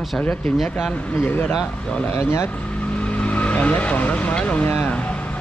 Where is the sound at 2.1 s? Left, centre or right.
Left.